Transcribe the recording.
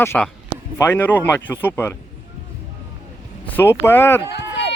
Nasza. Fajny ruch, Maksiu, super. Super!